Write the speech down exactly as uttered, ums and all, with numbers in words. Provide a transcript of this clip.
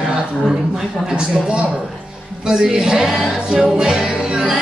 Bathroom. It's the water. But he had to wait.